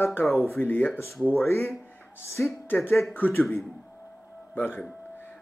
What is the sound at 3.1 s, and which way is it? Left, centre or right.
Speech, left.